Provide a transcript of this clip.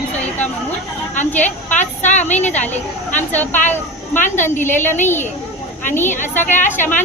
सेविका म्हणून आमचे 5-6 महिने झाले, आमचं मानधन दिलेलं नाही आहे आणि सगळ्या अशा मान.